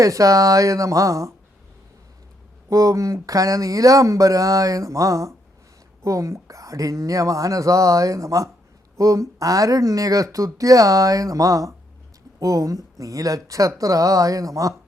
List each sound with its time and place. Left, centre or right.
0.0 s speech: right
2.6 s speech: right